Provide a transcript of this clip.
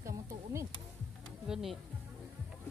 Kamu tuunin. Gani.